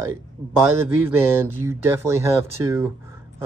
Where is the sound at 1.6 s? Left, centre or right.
Centre.